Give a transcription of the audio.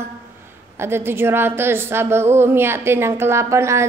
ada 700. Sab'u mi'atin, yang ke-8.